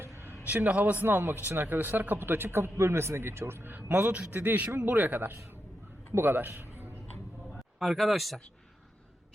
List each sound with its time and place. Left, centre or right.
0.0 s a sound: right
0.4 s a man's voice: right
4.1 s a man's voice: right
7.8 s speech: centre